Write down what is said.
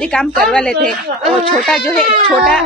काम करवा लेते हैं। और छोटा जो है, छोटा।